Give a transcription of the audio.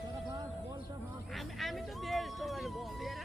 আমি তো দিয়ে বল।